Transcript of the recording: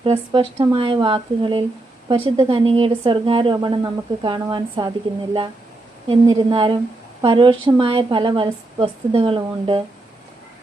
പ്രസ്പഷ്ടമായ വാക്കുകളിൽ പരിശുദ്ധ കന്യകയുടെ സ്വർഗാരോപണം നമുക്ക് കാണുവാൻ സാധിക്കുന്നില്ല. എന്നിരുന്നാലും പരോക്ഷമായ പല വസ്തുതകളുമുണ്ട്.